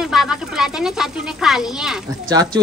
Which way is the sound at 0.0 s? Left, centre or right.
Centre.